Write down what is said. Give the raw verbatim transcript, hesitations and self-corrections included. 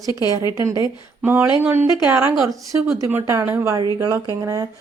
കയറിയിട്ടുണ്ട്. മോളെയും കൊണ്ട് കയറാൻ കുറച്ച് ബുദ്ധിമുട്ടാണ്, വഴികളൊക്കെ ഇങ്ങനെ.